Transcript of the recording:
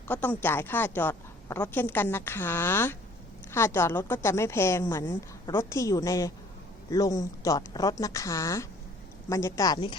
ก็ต้องจ่ายค่าจอดรถเช่นกันนะคะ ค่าจอดรถก็จะไม่แพงเหมือนรถที่อยู่ใน โรงจอดรถนะคะ บรรยากาศนี่